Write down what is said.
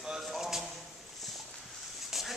But.